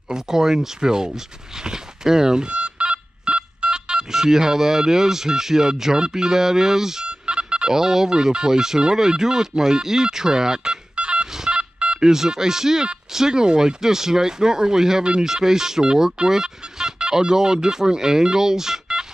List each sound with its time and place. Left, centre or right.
0.1 s speech: centre
2.5 s telephone dialing: right
4.1 s speech: centre
7.1 s telephone dialing: right
7.7 s speech: centre
11.0 s telephone dialing: right
12.1 s speech: centre